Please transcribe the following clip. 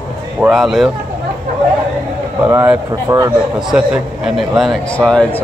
where I live, but I prefer the Pacific and Atlantic sides